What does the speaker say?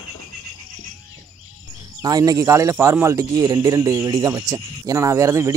நான் இன்றைக்கி காலையில் ஃபார்மாலிட்டிக்கு ரெண்டு ரெண்டு வெடி தான் வச்சேன். ஏன்னா நான் வேறு எதுவும் வெடி.